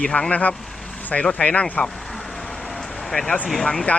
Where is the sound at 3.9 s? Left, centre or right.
Left.